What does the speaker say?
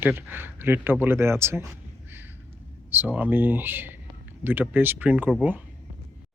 রেটটা বলে দেওয়া আছে। সো আমি দুইটা পেজ প্রিন্ট করব।